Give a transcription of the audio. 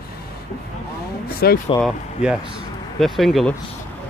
So far, yes, they're fingerless.